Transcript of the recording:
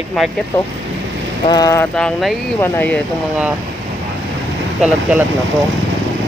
Market to. At ang naiiwan ay itong mga kalat-kalat na to.